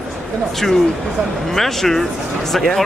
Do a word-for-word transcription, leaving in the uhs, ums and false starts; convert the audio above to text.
To measure the Yeah.